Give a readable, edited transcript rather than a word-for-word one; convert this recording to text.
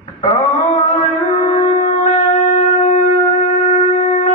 (no speech)